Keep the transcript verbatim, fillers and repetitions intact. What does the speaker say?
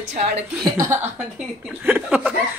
छाड़ के आगे।